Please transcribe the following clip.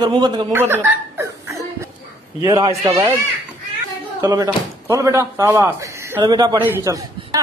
मुंह बंद कर, मुंह बंद कर। ये रहा इसका बैग। चलो बेटा खोलो बेटा, शाबाश। अरे बेटा पढ़ेगी चल।